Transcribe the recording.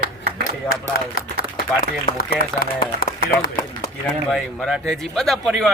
આપણા પાટીલ મુકેશ અને કિરણભાઈ મરાઠેજી, બધા પરિવાર.